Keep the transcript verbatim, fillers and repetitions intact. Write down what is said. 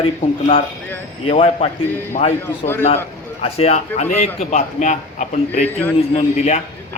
फुंकणार, ए Y Patil Mahayuti सोडणार, अशा अनेक बातम्या आपण ब्रेकिंग न्यूज म्हणून दिल्या.